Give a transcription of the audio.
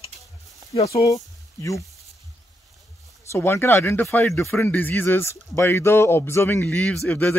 Yeah, so one can identify different diseases by either observing leaves, if there's